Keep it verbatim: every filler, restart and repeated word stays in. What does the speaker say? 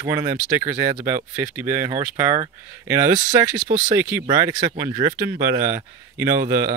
One of them stickers adds about fifty billion horsepower. And uh, this is actually supposed to say keep bright except when drifting, but uh, you know, the